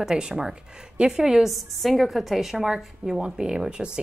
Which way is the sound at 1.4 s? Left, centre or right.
Centre.